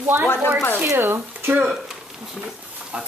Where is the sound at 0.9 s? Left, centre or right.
Right.